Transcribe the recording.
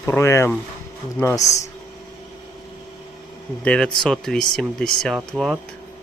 Проем в нас 980 Вт.